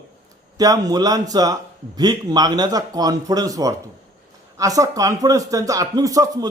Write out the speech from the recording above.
त्या मुलांचा भीक मागण्याचा कॉन्फिडन्स वाढतो. असा कॉन्फिडन्स, त्यांचा आत्मविश्वास.